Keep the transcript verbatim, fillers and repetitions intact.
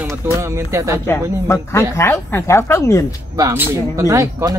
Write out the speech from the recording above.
មកទួមានផ្ទះតែជុំវិញនេះមាន ខាងក្រៅខាងក្រៅទៅមាន បាទមានប៉ុន្តែគាត់។